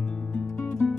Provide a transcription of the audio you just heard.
(no speech)